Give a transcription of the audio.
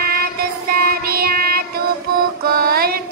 Sabi'atu pukul.